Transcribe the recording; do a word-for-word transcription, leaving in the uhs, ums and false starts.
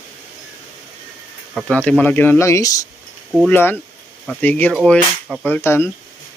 After natin malagyan ng langis, coolant, pati gear oil, papalitan.